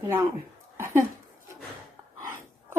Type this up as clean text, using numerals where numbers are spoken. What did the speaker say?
พี่น้อง